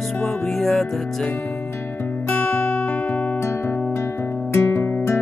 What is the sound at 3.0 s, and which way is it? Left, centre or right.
Music, left.